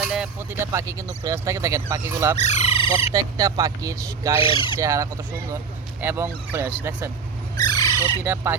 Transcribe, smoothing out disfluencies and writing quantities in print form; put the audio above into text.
প্রতিটা পাখি কিন্তু ফ্রেশ থাকে। দেখেন পাখিগুলা, প্রত্যেকটা পাখির গায়ের চেহারা কত সুন্দর এবং ফ্রেশ, দেখছেন প্রতিটা পাখি।